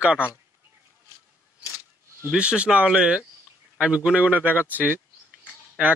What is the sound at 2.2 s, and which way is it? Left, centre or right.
Speech, centre.